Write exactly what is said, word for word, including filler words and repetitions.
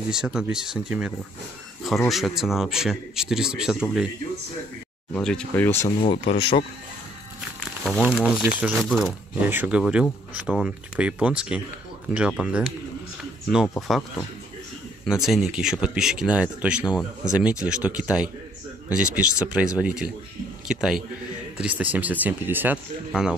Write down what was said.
пятьдесят на двести сантиметров. Хорошая цена вообще, четыреста пятьдесят рублей. Смотрите, появился новый порошок. По-моему, он здесь уже был. Я еще говорил, что он типа японский, Japan, да? Но по факту на ценнике еще подписчики, да, это точно он. Заметили, что Китай. Здесь пишется производитель. Китай. триста семьдесят семь пятьдесят, а на